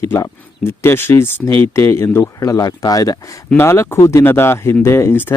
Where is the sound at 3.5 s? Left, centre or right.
Left.